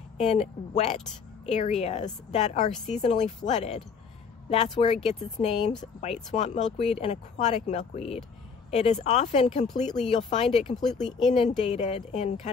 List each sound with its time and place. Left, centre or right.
0.2 s speech: centre
10.6 s speech: centre
11.3 s speech: centre